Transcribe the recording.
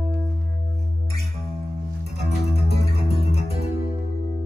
(no speech)